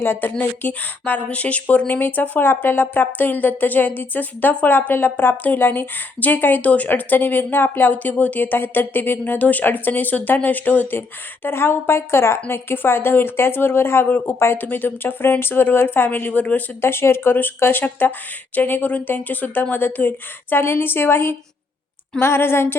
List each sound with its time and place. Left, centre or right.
0.0 s a woman's voice: left
11.4 s speech: left
14.6 s speech: left
16.0 s a woman's voice: left
16.8 s a woman's voice: left